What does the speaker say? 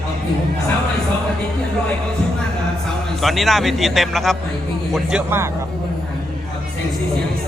สาวหน่อยสองกระติกเรียบร้อยก็คิวมากครับสาวหน่อย ตอนนี้หน้าเวทีเต็มแล้วครับ คนเยอะมากครับ ครับเสียงสีเสียง